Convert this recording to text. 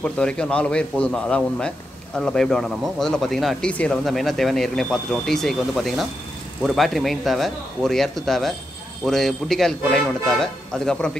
பொறுத்த வரைக்கும் 4 ஒயர் போதும் தான், அதான் உண்மை. அதனால் பயப்பட வேணாம். நம்ம முதல்ல பார்த்தீங்கன்னா டிசிஐயில் வந்து நம்ம என்ன தேவைன்னு ஏற்கனவே பார்த்துட்டோம். டிசிஐக்கு வந்து பார்த்தீங்கன்னா ஒரு பேட்டரி மெயின் தேவை, ஒரு எர்த்து தேவை, ஒரு புட்டிக்காலுக்கு லைன் ஒன்று தேவை, அதுக்கப்புறம்.